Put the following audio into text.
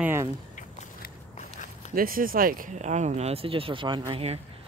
Man, this is like, I don't know, this is just for fun right here.